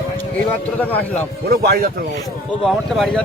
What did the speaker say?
এই মাত্র তো আমি আসলাম। বলো বাড়ি যাচ্ছে। ও আমার তো বাড়ি।